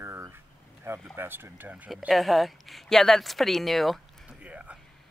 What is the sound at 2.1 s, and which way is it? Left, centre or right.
Speech, centre.